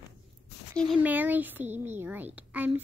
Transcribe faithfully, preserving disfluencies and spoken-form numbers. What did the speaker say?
You can barely see me, like, I'm